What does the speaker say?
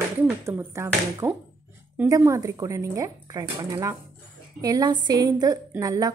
மாதிரி முத்து முத்தாக விழுகும். இந்த மாதிரி கூட நீங்கள் ட்ரை பண்ணலாம். எல்லாம் சேர்ந்து நல்லா.